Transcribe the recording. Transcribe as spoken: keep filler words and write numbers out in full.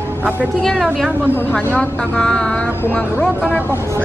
앞에 티갤러리 한 번 더 다녀왔다가 공항으로 떠날 것 같아요.